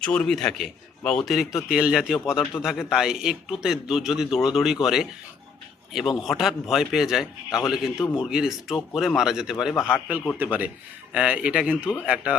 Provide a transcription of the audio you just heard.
চর্বি থাকে বা অতিরিক্ত তেল জাতীয় পদার্থ থাকে, তাই একটুতে যদি দৌড়োদৌড়ি করে এবং হঠাৎ ভয় পেয়ে যায় তাহলে কিন্তু মুরগির স্ট্রোক করে মারা যেতে পারে বা হার্ট ফেল করতে পারে। এটা কিন্তু একটা।